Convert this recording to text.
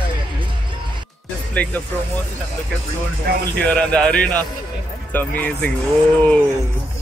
Just playing the promos and look at so many people here and the arena. It's amazing. Whoa.